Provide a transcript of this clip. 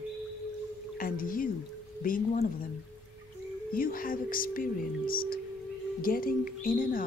And you being one of them. You have experienced getting in and